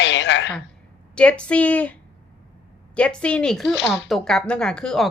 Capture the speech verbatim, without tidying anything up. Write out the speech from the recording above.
ค่ะ ค่ะเจ็ดสี่ เจ็ดสี่นี่คือออกตัวกลับเนาะค่ะคือออก